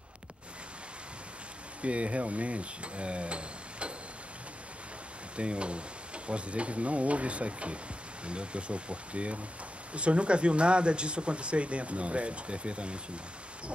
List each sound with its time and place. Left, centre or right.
1.8 s speech: right
5.3 s speech: right